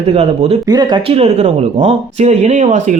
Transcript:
எடுத்துக்காத போது பிற கட்சியில இருக்கிறவங்களுக்கும் சில இணையவாசிகள்.